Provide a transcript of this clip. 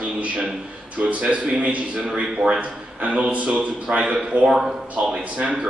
Clinician to access to images and report, and also to private or public centers.